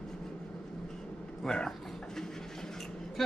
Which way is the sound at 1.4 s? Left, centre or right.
Centre.